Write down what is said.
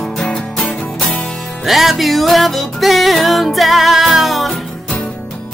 Have you ever been down?